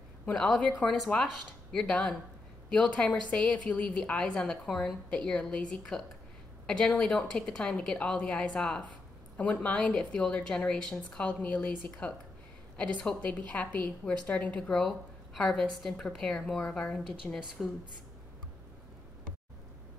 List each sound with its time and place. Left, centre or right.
0.6 s a woman's voice: centre
0.9 s a woman's voice: centre
9.4 s a woman's voice: left
14.7 s a woman's voice: centre
17.3 s a woman's voice: left